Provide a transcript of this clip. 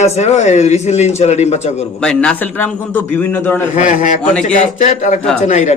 আছে, রিসেন্টলি ইনশাআল্লাহ ডিম বাচ্চা করবো। ভাই নাসেল ট্রাম কিন্তু বিভিন্ন ধরনের হয়। হ্যাঁ, একটা হচ্ছে অনেকে কাস্টেড আর একটা হচ্ছে নাইরা।